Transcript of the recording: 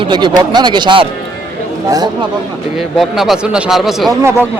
এটা কি বকনা নাকি সার? বকনা বাছুর না সার বাছুর? বকনা।